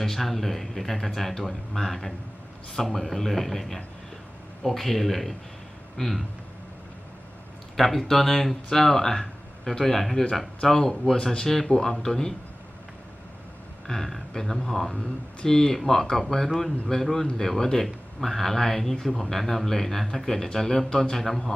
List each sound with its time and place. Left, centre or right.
0.0 s speech: centre
7.8 s speech: centre
13.8 s speech: centre